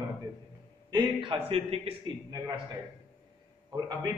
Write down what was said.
बनाते थे। ये खासियत थी किसकी? नगरा स्टाइल की। और अभी।